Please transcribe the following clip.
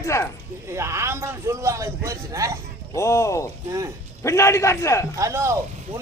ஆம்பளை சொல்லுவாங்க, இது போயிடுச்சுனா. ஓ, பின்னாடி காட்டுற. ஹலோ.